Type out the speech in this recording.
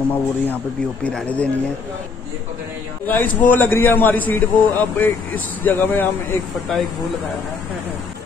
मम्मा बोल रही है यहाँ पे पीओपी रहने देनी है। गाइस वो लग रही है हमारी सीट, वो अब इस जगह में हम एक फट्टा एक वो लगाया है।